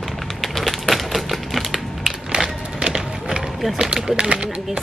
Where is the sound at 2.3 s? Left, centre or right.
Right.